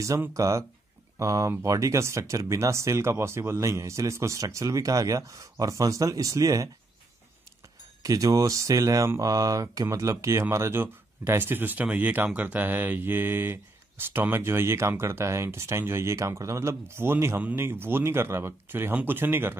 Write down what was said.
का बॉडी का स्ट्रक्चर बिना सेल का पॉसिबल नहीं है, इसलिए इसको स्ट्रक्चरल भी कहा गया। और फंक्शनल इसलिए है कि जो सेल है कि मतलब कि हमारा जो डाइजेस्टिव सिस्टम है ये काम करता है, ये स्टोमक जो है ये काम करता है, इंटेस्टाइन जो है ये काम करता है, मतलब वो नहीं, हम नहीं, वो नहीं कर रहा, एक्चुअली हम कुछ नहीं कर रहे।